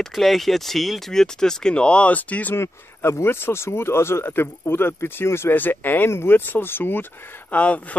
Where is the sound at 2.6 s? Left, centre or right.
Left.